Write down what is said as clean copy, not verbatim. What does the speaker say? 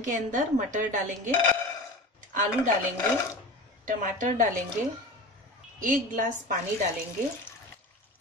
के अंदर मटर डालेंगे, आलू डालेंगे, टमाटर डालेंगे, 1 ग्लास पानी डालेंगे।